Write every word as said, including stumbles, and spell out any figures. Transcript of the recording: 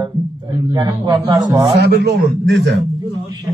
Yəni planlar var. Səbirli olun. Necə?